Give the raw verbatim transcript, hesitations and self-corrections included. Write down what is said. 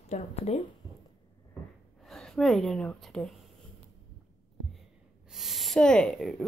Don't know what to do. Really don't know what to do. So.